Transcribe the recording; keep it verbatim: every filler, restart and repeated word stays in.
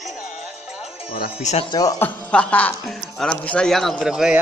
Ora bisa, cok. Ora bisa ya, nggak berapa ya.